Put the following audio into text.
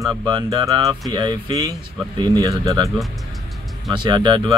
Bandara VIP seperti ini ya saudaraku. Masih ada dua.